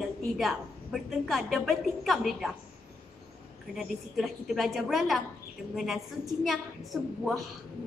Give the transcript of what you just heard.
Tidak bertengkar dan bertikam lidah. Kerana di situlah kita belajar beralam, kita mengenal sucinya sebuah.